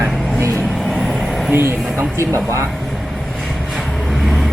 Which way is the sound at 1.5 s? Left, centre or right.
Right.